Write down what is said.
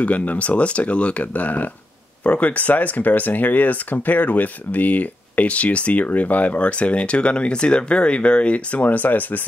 Gundam. So let's take a look at that. For a quick size comparison, here he is compared with the HGUC Revive RX-78-2 Gundam. You can see they're very, very similar in size. This